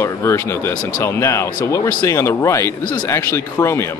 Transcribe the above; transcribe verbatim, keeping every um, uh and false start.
Version of this until now. So what we're seeing on the right, this is actually chromium.